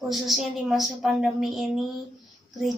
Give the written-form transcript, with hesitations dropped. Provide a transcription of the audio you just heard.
Khususnya di masa pandemi ini,